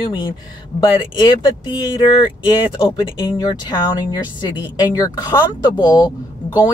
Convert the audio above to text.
But if a theater is open in your town, in your city, and you're comfortable going